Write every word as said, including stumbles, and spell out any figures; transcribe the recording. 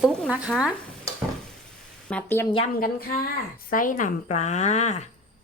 สุกนะคะ มาเตรียมยำกันค่ะ ใส่น้ำปลา